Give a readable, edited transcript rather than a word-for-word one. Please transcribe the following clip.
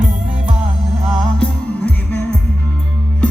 ลูกในบ้านหาเงินให้แม่